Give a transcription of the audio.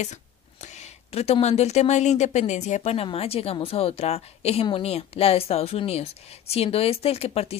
Retomando el tema de la independencia de Panamá, llegamos a otra hegemonía, la de Estados Unidos, siendo este el que participó.